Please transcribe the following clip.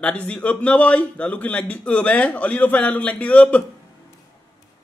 That is the herb now, boy. That looking like the herb, eh? All you don't find that look like the herb.